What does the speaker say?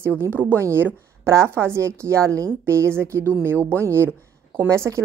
Eu vim pro banheiro pra fazer aqui a limpeza aqui do meu banheiro. Começa aqui.